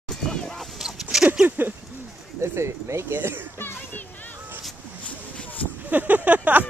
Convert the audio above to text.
If they make it.